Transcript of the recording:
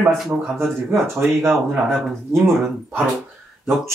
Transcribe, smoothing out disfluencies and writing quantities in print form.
말씀 너무 감사드리고요. 저희가 오늘 알아본 인물은 바로.